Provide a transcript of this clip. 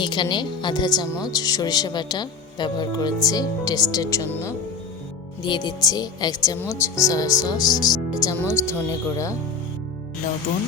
এখানে আধা চামচ সরিষা বাটা ব্যবহার করেছি টেস্টের জন্য। দিয়ে দিচ্ছি 1 চামচ সয়া সস, 1 চামচ ধনে গুঁড়া, লবণ।